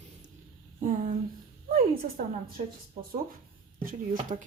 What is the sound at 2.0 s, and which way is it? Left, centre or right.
Speech, right.